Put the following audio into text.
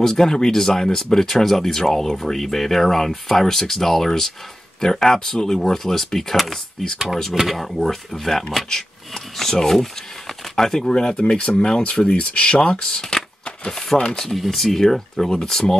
Was going to redesign this, but it turns out these are all over eBay. They're around $5 or $6. They're absolutely worthless because these cars really aren't worth that much. So I think we're going to have to make some mounts for these shocks. The front, you can see here, they're a little bit smaller.